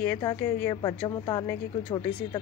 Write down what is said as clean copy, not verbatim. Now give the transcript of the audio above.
ये था कि ये परचम उतारने की कोई छोटी सी।